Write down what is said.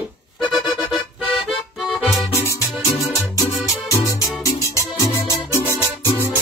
(no speech)